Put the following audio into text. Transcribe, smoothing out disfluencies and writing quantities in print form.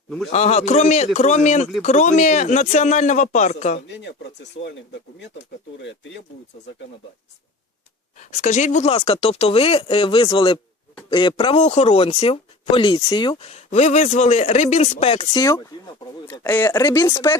Ну, мы же Ага, кроме национального парка. Составление процессуальных документов, которые требуются законодательством. Скажіть, будь ласка, тобто ви визвали правоохоронців, поліцію, ви визвали рибінспекцію, Нормативно-правовых документов. Рибінспекцію.